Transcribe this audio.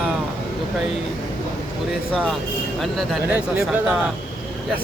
जो काही पुरेसा अन्नधान्याचा साठा या.